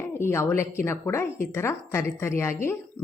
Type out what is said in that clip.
ಈ ಅವಲಕ್ಕಿನ ಕೂಡ ಈ ಥರ ತರಿ ತರಿಯಾಗಿ.